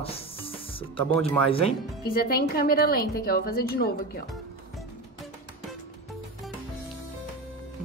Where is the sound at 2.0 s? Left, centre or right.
Left.